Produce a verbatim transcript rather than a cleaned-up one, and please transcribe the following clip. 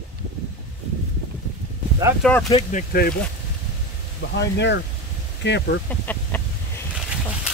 That's our picnic table behind their camper.